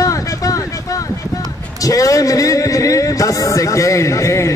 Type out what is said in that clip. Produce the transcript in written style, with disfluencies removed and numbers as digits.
6 minute 10 second.